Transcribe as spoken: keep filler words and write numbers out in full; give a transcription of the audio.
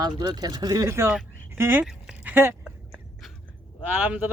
মাছগুলো খেতে দিলি তো আরাম তো।